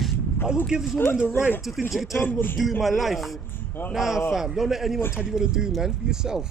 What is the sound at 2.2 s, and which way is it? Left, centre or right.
Speech, left.